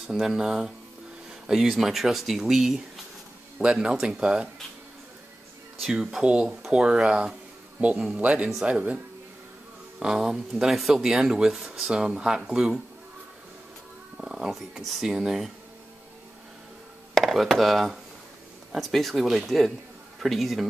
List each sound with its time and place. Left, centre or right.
0.1 s speech: centre
5.9 s speech: centre
14.1 s speech: centre
17.1 s speech: centre